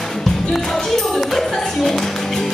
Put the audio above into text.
2-3 kilos de frustration.